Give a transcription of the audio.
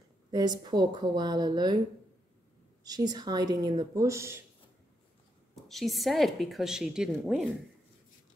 There's poor Koala Lou. She's hiding in the bush. She's sad because she didn't win.